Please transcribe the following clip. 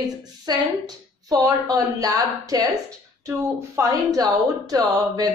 Is sent for a lab test to find out whether